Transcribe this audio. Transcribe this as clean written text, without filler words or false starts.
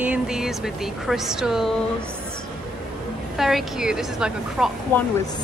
These with the crystals. Very cute. This is like a croc one with